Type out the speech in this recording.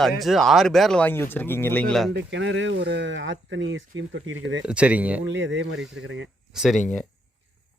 5 6 பேரில் வாங்கி வச்சுருக்கீங்க இல்லைங்களா? 2 கிணறு, ஒரு ஆத்தனி ஸ்கீம் தொட்டி இருக்குது. சரிங்க. மூணுலேயும் அதே மாதிரி வச்சிருக்கிறேங்க. சரிங்க.